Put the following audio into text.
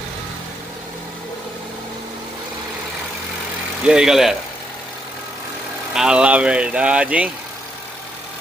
E aí, galera? A lá verdade, hein?